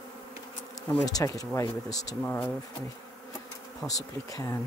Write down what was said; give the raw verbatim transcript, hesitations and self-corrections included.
And we'll take it away with us tomorrow if we possibly can.